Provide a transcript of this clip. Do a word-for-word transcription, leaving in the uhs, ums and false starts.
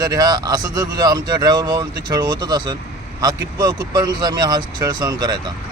जर ह्या असं जर आमच्या ड्रायव्हर भावांचे छळ होतच असेल, हा कितप कुठपर्यंत आम्ही हा छळ सहन करायचा?